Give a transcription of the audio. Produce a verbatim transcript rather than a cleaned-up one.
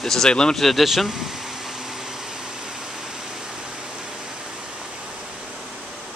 This is a limited edition.